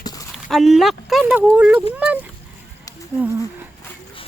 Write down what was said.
Alak ka, nahulog man. Ah.